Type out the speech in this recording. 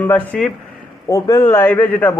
Membership open লাইভে যেটা।